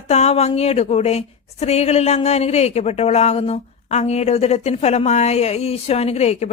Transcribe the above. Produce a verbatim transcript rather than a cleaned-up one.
കർത്താവ് അങ്ങയുടെ കൂടെ, സ്ത്രീകളിൽ അങ്ങ് അനുഗ്രഹിക്കപ്പെട്ടവളാകുന്നു. അങ്ങയുടെ ഉദരത്തിൻ ഫലമായ ഈശോ അനുഗ്രഹിക്കപ്പെട്ട.